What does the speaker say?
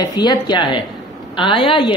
कैफियत क्या है, आया ये।